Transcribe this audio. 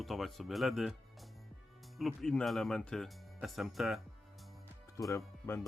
Lutować sobie LEDy lub inne elementy SMT, które będą.